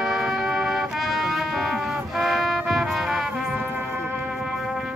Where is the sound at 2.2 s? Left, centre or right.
Centre.